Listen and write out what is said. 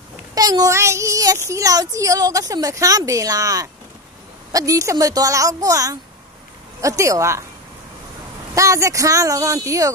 Pe ngo ai i ye si lao chi lo ka se me kha be la. Pa di se me to la ko a. A te wa. Ta ze kha lo gang ti.